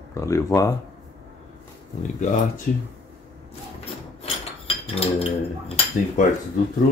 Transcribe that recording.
Para levar um engate. Tem partes do